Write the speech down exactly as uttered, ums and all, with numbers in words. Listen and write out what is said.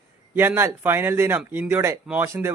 എന്നാൽ ഫൈനൽ ദിനം ഇന്ത്യയുടെ മോശം.